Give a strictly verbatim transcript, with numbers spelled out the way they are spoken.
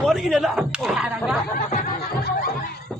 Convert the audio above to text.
உடைக்கிறேன்.